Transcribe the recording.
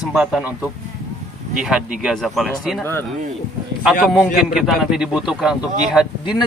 Kesempatan untuk jihad di Gaza Palestina, atau mungkin kita nanti dibutuhkan untuk jihad di